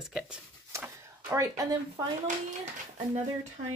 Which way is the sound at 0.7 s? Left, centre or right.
Right.